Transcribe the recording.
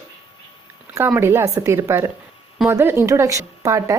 காமெடியில் அசத்தியிருப்பார். முதல் இன்ட்ரோடக்ஷன் பாட்டை.